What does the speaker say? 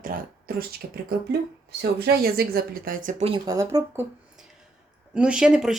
Трошечки прикроплю. Все, вже язик заплітається. Понюхала пробку. Ну, ще не прочитала.